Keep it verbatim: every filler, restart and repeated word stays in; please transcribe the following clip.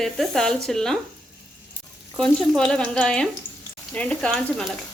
சேர்த்து தாளிச்சிடலாம். கொஞ்சம் போல் வெங்காயம், ரெண்டு காஞ்ச மிளகாய்.